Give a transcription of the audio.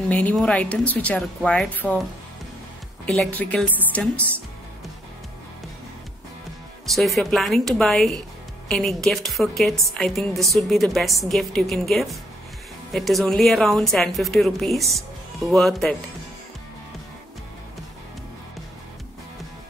Many more items which are required for electrical systems. So if you're planning to buy any gift for kids, I think this would be the best gift you can give. It is only around 750 rupees, worth it.